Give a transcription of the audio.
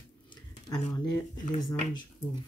Alors, les anges pour